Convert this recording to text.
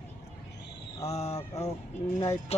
Ngày.